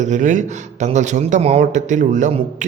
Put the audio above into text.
தேர்தலில் தங்கள் சொந்த மாவட்டத்தில் உள்ள முக்கிய.